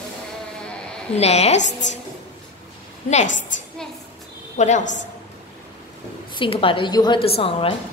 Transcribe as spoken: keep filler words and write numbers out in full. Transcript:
Nest. Nest. Nest. What else? Think about it. You heard the song, right?